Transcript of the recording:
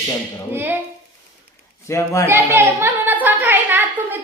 शांत राहा, होय. हे? त्या भांडण म्हणूनच हो काय ना तुम्ही.